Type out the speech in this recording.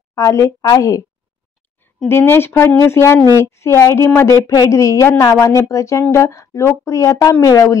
आले आहे. दिनेश फडणीस यांनी सीआयडीमध्ये फेडरी या नावाने प्रचंड लोकप्रियता मिळवली.